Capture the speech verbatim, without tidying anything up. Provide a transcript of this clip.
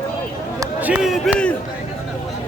শিবির।